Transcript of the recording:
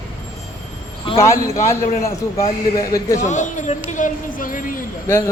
കാലിൽ എവിടെയാണ് അസുഖം? കാലിൽ വെരിക്കേഷൻ ഉണ്ടോ? കാലിന്, രണ്ട് കാലിനും സഹകരിയില്ല.